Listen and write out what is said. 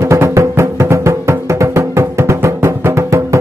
(no speech)